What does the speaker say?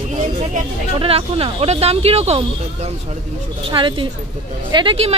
ওটা রাখো না। ওটার দাম কিরকম? 350। এটা কি?